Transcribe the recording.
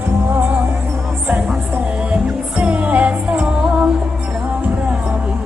สรรเสริญแซ่ซองร้องรำ